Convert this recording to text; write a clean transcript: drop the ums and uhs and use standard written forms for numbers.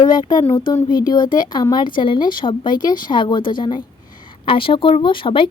একটা নতুন ভিডিওতে আমার চ্যানেলে সবাইকে স্বাগত জানাই। আশা করব সবাই।